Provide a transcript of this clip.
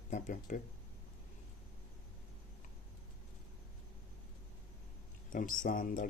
हैं आप यहाँ पे एकदम शानदार।